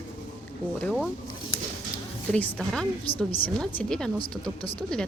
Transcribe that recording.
Орео 300 грамів 118,90, тобто 119.